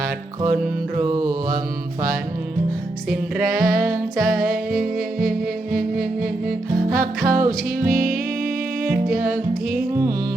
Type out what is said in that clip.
ดคนร่วมฝัน สิ้นแรงใจ หากเท่าชีวิตยังทิ้ง